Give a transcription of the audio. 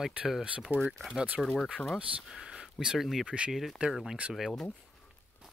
Like to support that sort of work from us, we certainly appreciate it. There are links available.